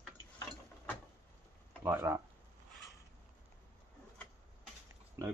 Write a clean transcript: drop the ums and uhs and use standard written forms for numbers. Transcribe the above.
Like that. No